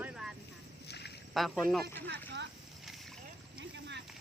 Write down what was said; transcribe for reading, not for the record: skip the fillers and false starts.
ปลาขนนก